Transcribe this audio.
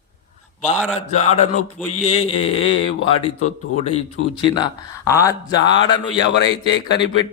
వార జాడను పోయే వాడితో తోడై చూచిన ఆ జాడను ఎవరైతే కనిపెట్టి.